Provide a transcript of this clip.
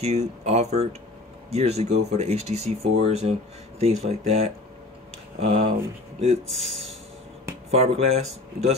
offered years ago for the HTC 4s and things like that. It's fiberglass. It does